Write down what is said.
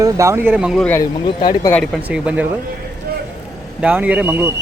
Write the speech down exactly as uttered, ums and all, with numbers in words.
ದಾವಣಗೆರೆ ಮಂಗಳೂರು ಗಾಡಿ, ಮಂಗಳೂರು ತಾಡಿಪ ಗಾಡಿ ಫ್ರೆಂಡ್ಸ್ ಈಗ ಬಂದಿರೋದು ದಾವಣಗೆರೆ ಮಂಗಳೂರು.